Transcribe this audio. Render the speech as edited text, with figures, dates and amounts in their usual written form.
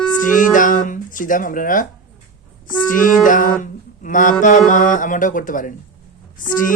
শ্রীদাম শ্রীদাম, আপনারা শ্রীদাম মা পা মা এমনটাও করতে পারেন। শ্রী।